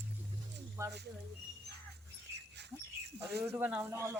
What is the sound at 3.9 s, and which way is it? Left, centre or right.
Speech, right.